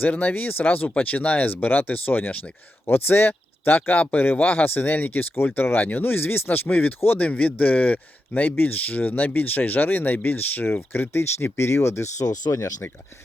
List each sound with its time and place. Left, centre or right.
0.1 s speech: left
3.8 s speech: left
12.2 s speech: left